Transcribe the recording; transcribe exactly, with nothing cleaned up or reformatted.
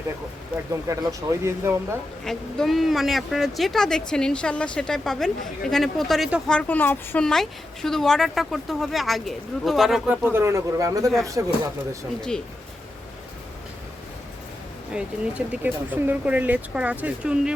দেখো, একদম ক্যাটালগ সবাই দিয়ে দিলাম আমরা। একদম, মানে আপনারা যেটা দেখছেন ইনশাল্লাহ সেটাই পাবেন। এখানে প্রতারিত হওয়ার কোনো অপশন নাই, শুধু অর্ডারটা করতে হবে আগে, দ্রুত অর্ডার করতে হবে। প্রতারকরা প্রতারণা করবে, আমরা তো ব্যবসা করবো আপনাদের সঙ্গে। জি, এই যে নিচের দিকে খুব সুন্দর করে লেজ করা আছে, চুনরি।